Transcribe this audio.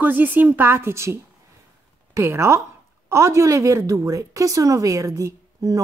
Così simpatici. Però odio le verdure che sono verdi.